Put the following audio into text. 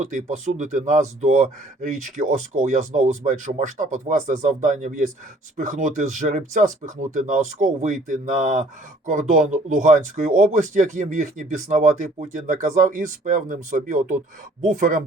І посунути нас до річки Оскол. Я знову зменшу масштаб. От, власне, завданням є спихнути з Жеребця, спихнути на Оскол, вийти на кордон Луганської області, як їм їхній біснуватий Путін наказав, і з певним собі отут буфером.